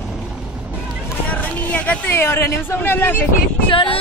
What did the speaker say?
Bueno, Reni, acá te organizamos una mini fiestita.